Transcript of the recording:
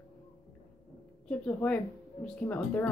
Chips Ahoy just came out with their